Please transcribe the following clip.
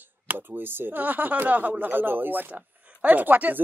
Batuwe sente. La hawla wala quwwata. Aye tukwate.